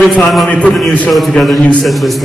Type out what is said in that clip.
Every time when we put a new show together, new set list.